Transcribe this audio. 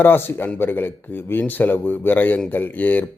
ராசி அன்பர்களுக்கு வீண் செலவு விரயங்கள்.